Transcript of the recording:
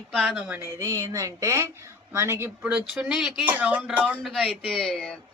పాదం అనేది ఏంటంటే మనకి ఇప్పుడు చున్నీలకి రౌండ్ రౌండ్గా అయితే.